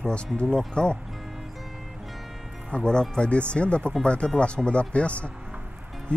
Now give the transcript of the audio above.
Próximo do local. Agora vai descendo, dá para acompanhar até pela sombra da peça. E